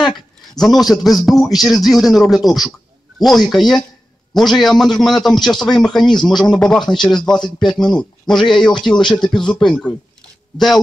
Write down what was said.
Заносять в СБУ і через 2 години роблять обшук. Логіка є? Може, в мене там часовий механізм, може, воно бабахне через 25 минут. Може, я його хотів лишити під зупинкою. Де